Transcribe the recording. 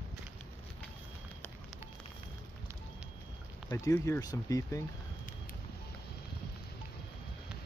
I do hear some beeping.